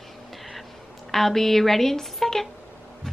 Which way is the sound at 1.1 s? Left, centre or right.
Centre.